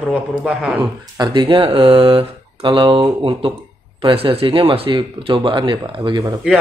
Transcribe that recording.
Perubahan-perubahan. Artinya kalau untuk presensinya masih percobaan ya Pak, bagaimana? Iya.